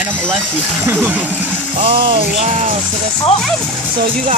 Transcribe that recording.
And I'm lefty. Oh wow! So you got.